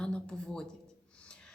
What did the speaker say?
Поводять.